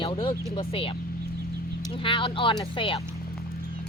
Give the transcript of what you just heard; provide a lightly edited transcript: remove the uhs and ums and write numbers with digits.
ยวเด้อกินบ่แซ่บ หาอ่อนๆน่ะแซ่บ